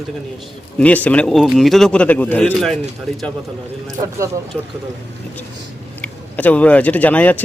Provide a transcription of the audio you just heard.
থেকে নিয়ে এসেছি। নিয়ে এসছে, মানে ও মৃতদেহ কোথা থেকে উদ্ধার হয়েছে? রেল লাইনে দাঁড়িয়ে চাপাতলা রেল লাইন চটকাতলা। আচ্ছা, যেটা জানা যাচ্ছে।